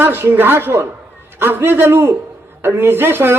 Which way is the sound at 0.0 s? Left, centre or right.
Right.